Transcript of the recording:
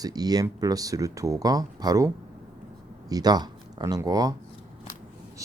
2n 플러스 루트 5가 바로 2다 라는 거와.